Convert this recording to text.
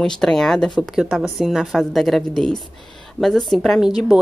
Estranhada, foi porque eu tava assim na fase da gravidez. Mas assim, pra mim de boa.